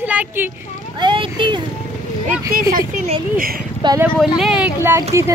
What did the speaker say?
लाख की। इतनी सस्ती ले ली। पहले बोल ले 1 लाख की।